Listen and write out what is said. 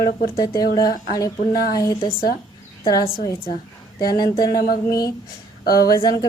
पुरतं तेवढा आणि पुन्हा आहे तसा त्रास व्हायचा. त्यानंतर मग मी वजन कमी.